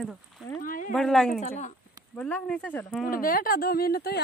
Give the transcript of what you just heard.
बड़ लागनी। बड़ लागनी चलो। बेटा 2 मिनट तो।